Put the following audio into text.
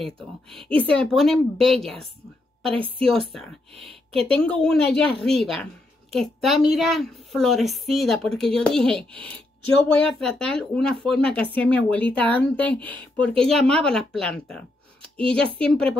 Y se me ponen bellas, preciosas. Que tengo una allá arriba que está, mira, florecida, porque yo dije, yo voy a tratar una forma que hacía mi abuelita antes, porque ella amaba las plantas. Y ella siempre